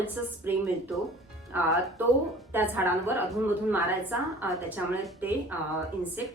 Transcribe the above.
Spray मिळतो, तो त्या झाडांवर अधूनमधून मारायचा, त्याच्यामुळे ते इन्सेक्ट.